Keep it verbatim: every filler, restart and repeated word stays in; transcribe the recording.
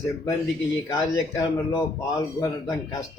సిబ్బందికి ఈ కార్యక్రమంలో పాల్గొనడం కష్టం.